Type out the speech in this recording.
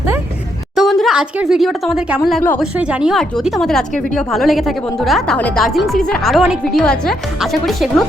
তো বন্ধুরা, আজকের ভিডিওটা তোমাদের কেমন লাগলো অবশ্যই জানিও। আর যদি তোমাদের আজকের ভিডিও ভালো লেগে থাকে বন্ধুরা, তাহলে দার্জিলিং সিরিজের আরও অনেক ভিডিও আছে, আশা করি সেগুলো।